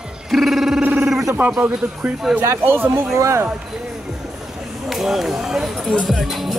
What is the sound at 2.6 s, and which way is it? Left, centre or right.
Speech, right.